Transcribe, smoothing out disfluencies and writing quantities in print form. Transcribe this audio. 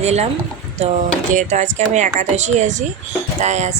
দিলাম। তো যেহেতু আজকে আমি একাদশী আছি, তাই আজকে।